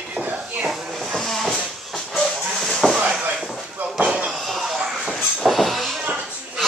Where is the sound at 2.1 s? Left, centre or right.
Centre.